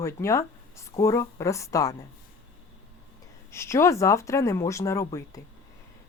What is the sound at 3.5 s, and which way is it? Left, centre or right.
Speech, centre.